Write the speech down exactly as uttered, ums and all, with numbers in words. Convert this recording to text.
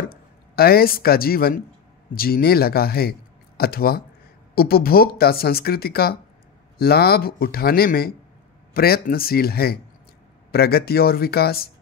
ऐश का जीवन जीने लगा है अथवा उपभोक्ता संस्कृति का लाभ उठाने में प्रयत्नशील है। प्रगति और विकास।